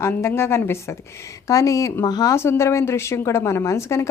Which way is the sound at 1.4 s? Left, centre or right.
Left.